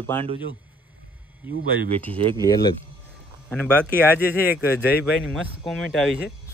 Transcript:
પાંડુ જો એવું બાજુ બેઠી છે એકલી અલગ. અને બાકી આજે છે એક જયભાઈની મસ્ત કોમેન્ટ આવી છે.